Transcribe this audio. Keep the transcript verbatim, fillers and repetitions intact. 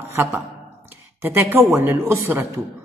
خطأ. تتكون الأسرة.